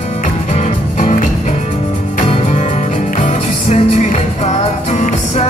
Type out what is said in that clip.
Tu sais, tu n'es pas tout seul.